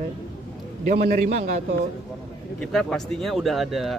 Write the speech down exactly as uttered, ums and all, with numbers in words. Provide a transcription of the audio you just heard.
Dia menerima nggak atau? Kita pastinya udah ada.